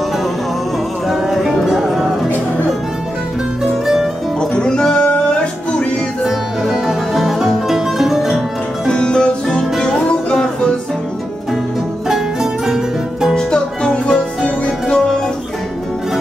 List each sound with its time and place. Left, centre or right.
1.0 s music: centre
3.8 s music: centre
4.4 s music: centre
6.2 s music: centre
8.8 s music: centre
12.1 s music: centre
13.3 s music: centre